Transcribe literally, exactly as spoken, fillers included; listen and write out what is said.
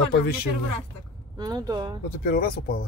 Оповещение. Первый раз так. Ну да. Ну, ты первый раз упала?